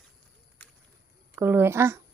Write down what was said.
ก็เลยอ่ะ